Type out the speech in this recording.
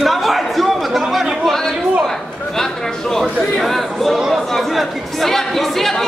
Давай, Тёма, давай, работай! Да, хорошо. К сетке, к сетке!